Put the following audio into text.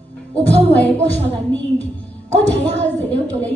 UPaul wayeboshwa kaningi, kodwa yazi leyo nto leyo.